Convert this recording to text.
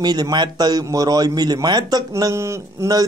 មីលីម៉ែត្រទៅ100មីលីម៉ែត្រ ទឹកនឹងនៅ